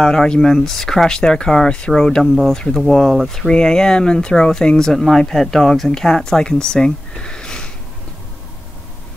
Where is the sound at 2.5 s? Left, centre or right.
Centre.